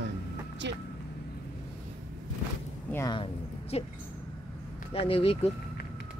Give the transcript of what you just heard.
ちゅ。にゃんちゅ。じゃあね、上行く。